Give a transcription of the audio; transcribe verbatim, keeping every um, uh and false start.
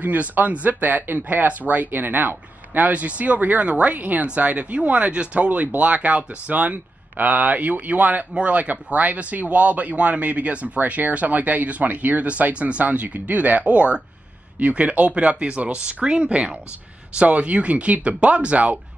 Can just unzip that and pass right in and out. Now, as you see over here on the right-hand side, if you wanna just totally block out the sun, uh, you, you want it more like a privacy wall, but you wanna maybe get some fresh air or something like that, you just wanna hear the sights and the sounds, you can do that. Or you can open up these little screen panels. So if you can keep the bugs out,